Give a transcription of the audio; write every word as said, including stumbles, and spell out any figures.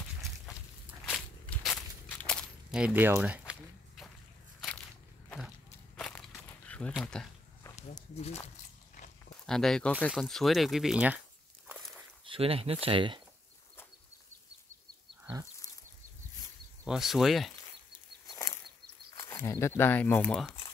Ngay điều này. Suối đâu ta? À đây có cái con suối đây quý vị nhá. Suối này nước chảy đây. Đó. Có suối này. Này, đất đai màu mỡ.